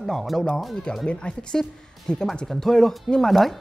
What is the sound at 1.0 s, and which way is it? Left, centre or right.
Speech, left.